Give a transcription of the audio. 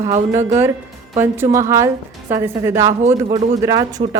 ભાવનગર, પંચમહાલ, સાથે સાથે દાહોદ, વડોદરા, છોટા.